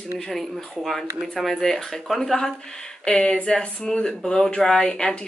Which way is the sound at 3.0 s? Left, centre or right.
Left.